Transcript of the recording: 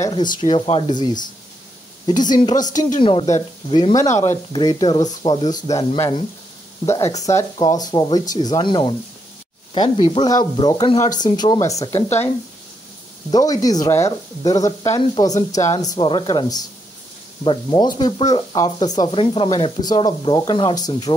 History of heart disease. It is interesting to note that women are at greater risk for this than men, the exact cause for which is unknown. Can people have broken heart syndrome a second time? Though it is rare, there is a 10% chance for recurrence. But most people, after suffering from an episode of broken heart syndrome,